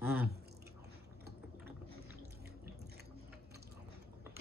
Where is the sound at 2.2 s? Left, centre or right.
Right.